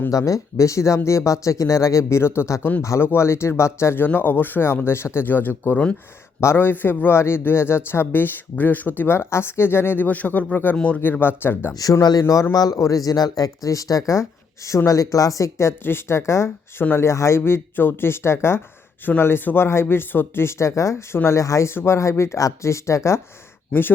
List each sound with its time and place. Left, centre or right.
0.1 s speech: left
10.8 s speech: centre
11.0 s speech: left
11.7 s speech: left
14.8 s speech: left
23.7 s speech: centre